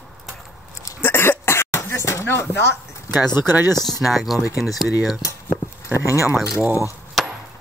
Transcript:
Just no, not. Guys, look what I just snagged while making this video. I'm gonna hang it on my wall.